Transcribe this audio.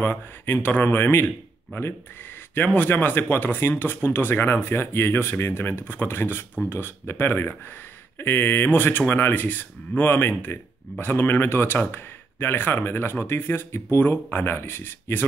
En torno a 9.000, ¿vale? Llevamos ya más de 400 puntos de ganancia y ellos, evidentemente, pues 400 puntos de pérdida. Hemos hecho un análisis nuevamente, basándome en el método Chan, de alejarme de las noticias y puro análisis. Y eso